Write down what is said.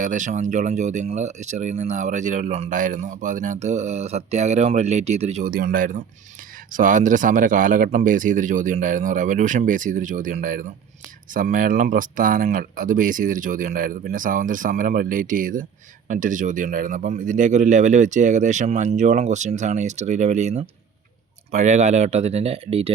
ഏകദേശം അഞ്ചോളം ചോദ്യങ്ങൾ ഹിസ്റ്ററിയിൽ നിന്ന് ആവറേജ് ലെവലിലുണ്ടായിരുന്നു. അപ്പോൾ അതിനകത്ത് സത്യാഗ്രഹം റിലേറ്റ് ചെയ്തൊരു ചോദ്യം ഉണ്ടായിരുന്നു, സ്വാതന്ത്ര്യ സമര കാലഘട്ടം ബേസ് ചെയ്തൊരു ചോദ്യം ഉണ്ടായിരുന്നു, റവല്യൂഷൻ ബേസ് ചെയ്തൊരു ചോദ്യം ഉണ്ടായിരുന്നു, സമ്മേളനം പ്രസ്ഥാനങ്ങൾ അത് ബേസ് ചെയ്തൊരു ചോദ്യം ഉണ്ടായിരുന്നു, പിന്നെ സ്വാതന്ത്ര്യ സമരം റിലേറ്റ് ചെയ്ത് മറ്റൊരു ചോദ്യം ഉണ്ടായിരുന്നു. അപ്പം ഇതിന്റെയൊക്കെ ഒരു ലെവൽ വെച്ച് ഏകദേശം അഞ്ചോളം ക്വസ്റ്റ്യൻസാണ് ഹിസ്റ്ററി ലെവലിൽ നിന്ന് പഴയ കാലഘട്ടത്തിന്റെ ഡീറ്റെയിൽ.